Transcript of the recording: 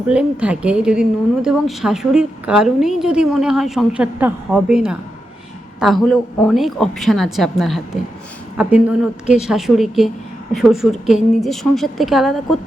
Problem থাকে, যদি ননদ এবং শাশুড়ির কারণেই যদি মনে হয় সংসারটা হবে না, তাহলেও অনেক অপশান আছে আপনার হাতে। আপনি ননদকে, শাশুড়িকে, শ্বশুরকে নিজের সংসার থেকে আলাদা করতে।